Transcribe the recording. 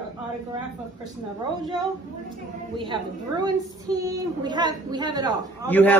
Autograph of Christina Rojo. We have the Bruins team. We have it all. You have.